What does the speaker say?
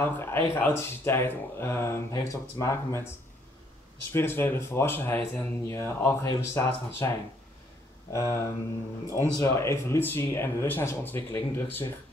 Eigen authenticiteit heeft ook te maken met spirituele volwassenheid en je algehele staat van zijn. Onze evolutie en bewustzijnsontwikkeling drukt zich.